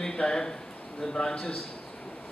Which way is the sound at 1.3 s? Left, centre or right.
Left.